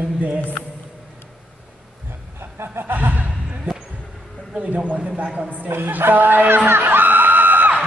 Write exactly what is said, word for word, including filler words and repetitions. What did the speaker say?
This. I really don't want him back on stage, guys.